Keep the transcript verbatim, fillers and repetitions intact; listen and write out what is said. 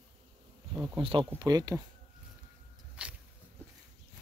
Cum stau cu puietul.